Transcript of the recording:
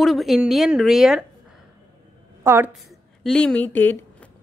पूर्व Indian rare earths limited.